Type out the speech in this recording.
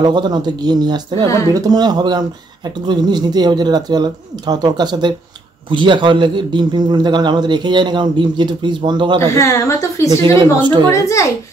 ভালো কথা, নয়তো গিয়ে নিয়ে আসতে হবে। এখন বেরোতে মনে হবে, কারণ একটা দুটো জিনিস নিতেই হবে, যেটা রাত্রিবেলা খাওয়া তরকার সাথে ভুজিয়া খাওয়ার লাগে, ডিম ফিমগুলো নিতে, কারণ আমরা তো রেখে যাই না, কারণ ডিম যেহেতু ফ্রিজ বন্ধ করা থাকে। হ্যাঁ, আমরা তো ফ্রিজটা বন্ধ করে যাই।